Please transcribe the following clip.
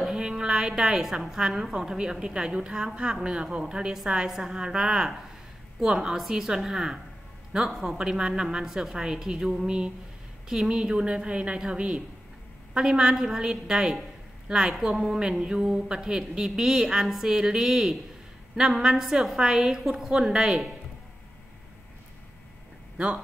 ແຫ່ງລາຍໄດ້ສຳຄັນຂອງທະວີບອາຟຣິກາຢູ່ທາງພາກເໜືອຂອງທະເລຊາຍຊາຮາຣາ ກວມເອົາ4/5ເນາະຂອງປະລິມານນ້ຳມັນເຊື້ອໄຟທີ່ມີຢູ່ໃນພາຍໃນທະວີບ. ປະລິມານທີ່ຜະລິດໄດ້ຫຼາຍກວ່າໝູ່ແມ່ນຢູ່ປະເທດລີບີ, ອານເຊຣີ. ນ້ຳມັນເຊື້ອໄຟຂຸດຄົ້ນໄດ້ເນາະ.